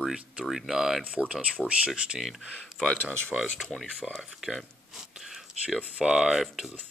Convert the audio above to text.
3, 3, 9, 4 times 4 is 16, 5 times 5 is 25, okay? So you have 5 to the